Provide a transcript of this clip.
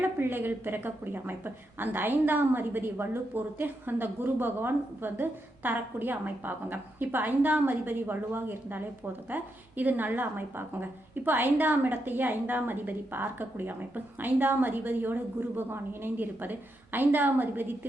பிள்ளைகள் பிறக்கக்கூடிய அமைப்பு. அந்த ஐந்தாம் அதிபதி வலு பொறுத்து அந்த குரு பகவான் வந்து தரக்கூடிய அமைப்பாகுங்க. இப்போ ஐந்தாம் அதிபதி வலுவாக இருந்தாலே போதுங்க, இது நல்ல அமைப்பாகுங்க. இப்போ ஐந்தாம் இடத்தையே ஐந்தாம் அதிபதி பார்க்கக்கூடிய அமைப்பு, ஐந்தாம் அதிபதியோடு குரு பகவான் இணைந்திருப்பது, ஐந்தாம் அதிபதி.